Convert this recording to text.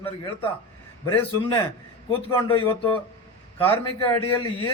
ಹೇಳ್ತಾ, ಬರೇ ಸುಮ್ಮನೆ ಕೂತ್ಕೊಂಡು ಇವತ್ತು ಕಾರ್ಮಿಕ ಅಡಿಯಲ್ಲಿ.